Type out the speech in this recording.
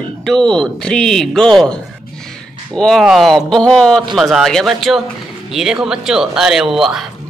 2 3 गो। वाह, बहुत मज़ा आ गया बच्चों। ये देखो बच्चों, अरे वाह।